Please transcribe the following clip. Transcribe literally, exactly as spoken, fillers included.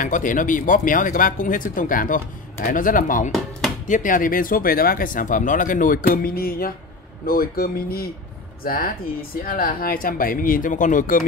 Có thể nó bị bóp méo thì các bác cũng hết sức thông cảm thôi. Đấy, nó rất là mỏng. Tiếp theo thì bên shop về cho bác cái sản phẩm đó là cái nồi cơm mini nhá. Nồi cơm mini giá thì sẽ là hai trăm bảy mươi nghìn cho một con nồi cơm.